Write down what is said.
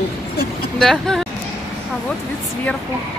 Да. А вот вид сверху.